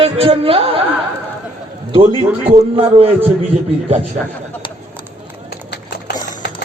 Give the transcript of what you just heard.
দেখছেন না, দলিত কন্যা রয়েছে বিজেপির কাছে।